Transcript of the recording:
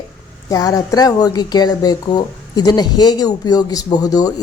ಯಾರ ಹತ್ರ ಹೋಗಿ ಕೇಳಬೇಕು, ಇದನ್ನು ಹೇಗೆ ಉಪಯೋಗಿಸಬಹುದು?